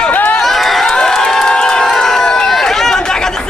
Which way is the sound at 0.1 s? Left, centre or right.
Left.